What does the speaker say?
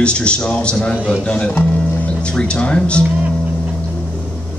Yourselves, and I've done it like 3 times.